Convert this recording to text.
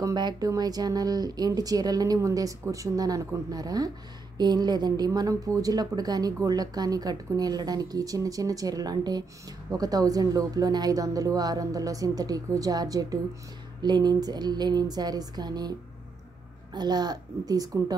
Welcome back to my channel. ఏంటి చీరలన్నీ ముందేసి కూర్చుందని అనుకుంటున్నారా? ఏం లేదండి, మనం పూజలప్పుడు కానీ గోళ్ళకు కానీ కట్టుకుని వెళ్ళడానికి చిన్న చిన్న చీరలు అంటే ఒక 1000 లోపులోనే 500, 600 synthetic, georgette, linen saris కానీ అలా తీసుకుంటూ.